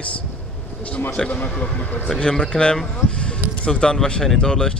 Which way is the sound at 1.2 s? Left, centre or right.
Left.